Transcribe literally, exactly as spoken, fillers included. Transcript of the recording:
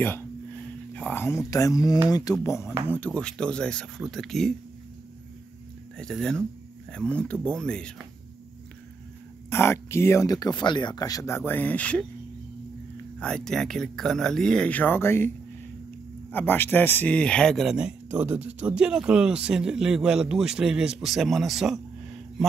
Ó, a rambutan é muito bom, é muito gostoso essa fruta aqui. Tá entendendo? É muito bom mesmo. Aqui é onde que eu falei, a caixa d'água enche. Aí tem aquele cano ali, aí joga e abastece regra, né? Todo, todo dia não, que eu ligo ela duas, três vezes por semana só.